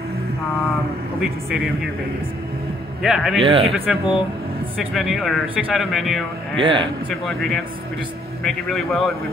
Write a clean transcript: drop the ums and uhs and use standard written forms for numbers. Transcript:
Allegiant Stadium here in Vegas. Yeah, I mean, we keep it simple. Six item menu and simple ingredients. We just make it really well, and we